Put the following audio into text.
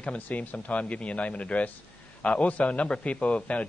Come and see him sometime, give me your name and address. Also, a number of people have found it.